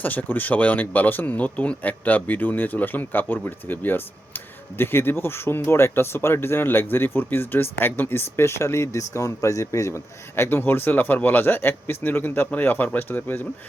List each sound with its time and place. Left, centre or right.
0.0 s speech: left